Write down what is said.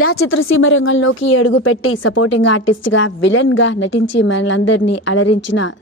ఇలా చిత్రసీమ రంగంలోకి అడుగుపెట్టి సపోర్టింగ్ ఆర్టిస్ట్ గా, విలన్ గా నటించి మనలందరినీ అలరించిన